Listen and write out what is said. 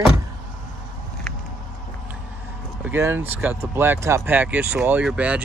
Again, it's got the blacktop package, so all your badging.